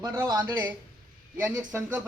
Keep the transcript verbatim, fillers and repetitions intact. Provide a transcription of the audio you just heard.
बबनराव आंधळे यांनी एक संकल्प.